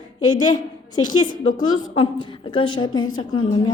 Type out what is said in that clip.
7, 8, 9, 10. Arkadaşlar, ben saklandım.